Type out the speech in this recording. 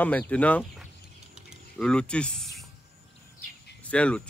Maintenant, le lotus, c'est un lotus.